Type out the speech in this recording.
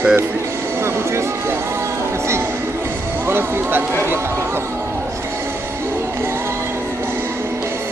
Perfect. Purple juice? Yeah. Can see. Gonna see that.